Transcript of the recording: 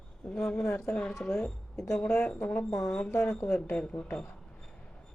ഇത് നമ്മൾ നേരത്തെ കാണിച്ചത്. ഇതവിടെ നമ്മളെ മാന്താനൊക്കെ വരുന്നുണ്ടായിരുന്നു കേട്ടോ.